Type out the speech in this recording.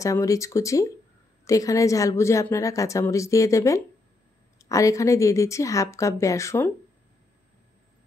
কাঁচামরিচ কুচি। তো এখানে ঝাল বুঝে আপনারা কাঁচামরিচ দিয়ে দেবেন। আর এখানে দিয়ে দিচ্ছি হাফ কাপ বেসন।